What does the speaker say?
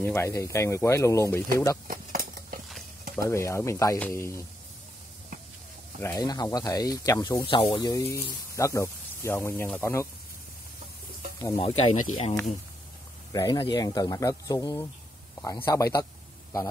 Như vậy thì cây nguyệt quế luôn luôn bị thiếu đất, bởi vì ở miền Tây thì rễ nó không có thể châm xuống sâu ở dưới đất được, do nguyên nhân là có nước, nên mỗi cây nó chỉ ăn, rễ nó chỉ ăn từ mặt đất xuống khoảng 6-7 tấc.